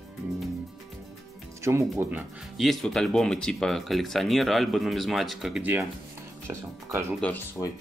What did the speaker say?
В чем угодно. Есть вот альбомы типа «Коллекционер», «Альба нумизматика», где... Сейчас я вам покажу даже свой.